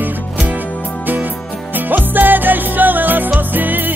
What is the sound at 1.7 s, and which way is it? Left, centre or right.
Music, right.